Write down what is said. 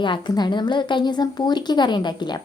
ആക്കുന്നതാണ്. നമ്മൾ കഴിഞ്ഞ ദിവസം പൂരിക്ക് കറി ഉണ്ടാക്കില്ല.